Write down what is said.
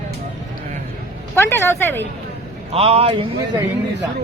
कोणत्या गावचा आहे बैल? हा, हिंगणीचा, हिंगणीचा.